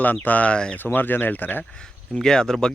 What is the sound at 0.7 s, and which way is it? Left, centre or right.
Speech, left.